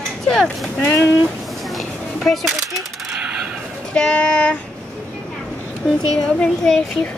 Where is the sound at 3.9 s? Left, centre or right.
Centre.